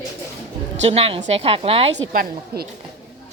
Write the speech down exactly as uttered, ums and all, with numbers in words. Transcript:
จุนั่งใส่ขากหลายสิปั่นหมักพริก.